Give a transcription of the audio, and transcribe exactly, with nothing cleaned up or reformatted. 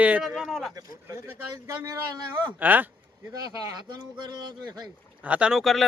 हे तर काहीच कमी राहिलं नाही हो. हा. तिथं असा हातानं उकरला जातोय साहेब. हातानं उकरलं.